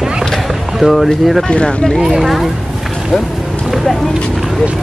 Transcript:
Tuh, di sini lebih rame.